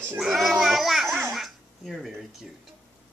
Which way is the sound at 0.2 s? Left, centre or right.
Centre.